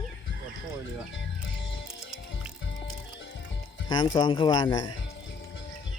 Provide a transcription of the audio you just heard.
ปวดโป้เลยว่ะ หามสองคือว่าน่ะ